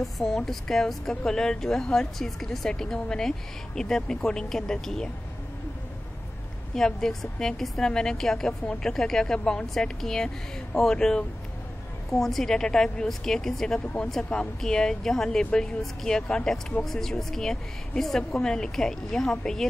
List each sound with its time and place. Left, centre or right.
0.0 s speech: centre
6.7 s speech: centre
13.7 s speech: left
14.6 s speech: centre